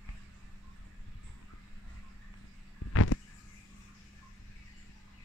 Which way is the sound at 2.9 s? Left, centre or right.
Left.